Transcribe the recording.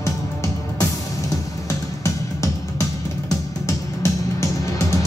(no speech)